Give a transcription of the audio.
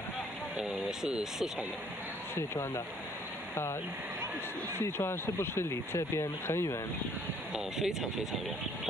我是四川的。四川的。啊，四川是不是离这边很远？非常非常远。